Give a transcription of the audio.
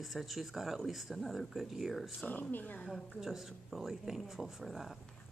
Said she's got at least another good year, so Amen. Oh, good. just really thankful for that.